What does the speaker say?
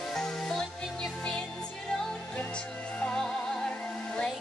Flipping your fins, you don't get too far.